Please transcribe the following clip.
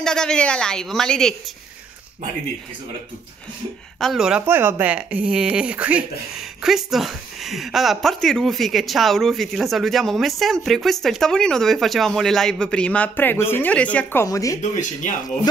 Andate a vedere la live, maledetti. Maledetti soprattutto. Allora, poi vabbè, qui questo, allora, a parte Rufy, che ciao Rufy, ti la salutiamo come sempre, questo è il tavolino dove facevamo le live prima. Prego, signore, si accomodi. E dove ceniamo?